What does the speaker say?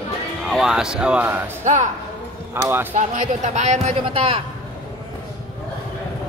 Awas, awas. Awas. Maju, ta bahaya, maju mata.